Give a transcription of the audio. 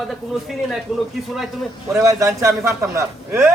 কোনো চিনি নাই, কোনো কিছু নাই, তুমি ওরে ভাই জানছে আমি পারতাম না।